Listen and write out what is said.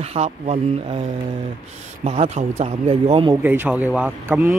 客運碼頭站嘅，如果我冇記錯嘅話，咁。